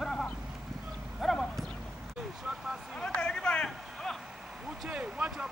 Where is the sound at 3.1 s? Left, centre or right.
Centre.